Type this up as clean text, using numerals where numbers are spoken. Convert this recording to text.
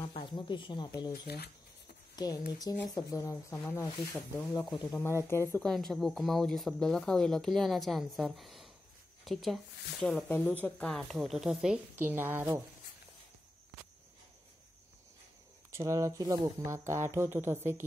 પાંચમો ક્વેશ્ચન આપેલો છે કે નીચેના શબ્દોના સમાનાર્થી શબ્દો લખો. તો તમારે અત્યારે શું કરવાનું છે? બુકમાં હું જે શબ્દ લખાવું એ લખી લેવાના છે આન્સર. ઠીક છે, ચલો પહેલું છે કાંઠો, તો થશે કિનારો. ચલો લખી લો બુકમાં, કાંઠો તો થશે.